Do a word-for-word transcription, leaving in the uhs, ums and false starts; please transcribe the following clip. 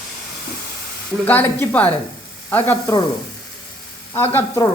കലക്കിപ്പാരൽ, അതൊക്കെ അത്രേ ഉള്ളൂ, അതൊക്കെ അത്രേ ഉള്ളൂ.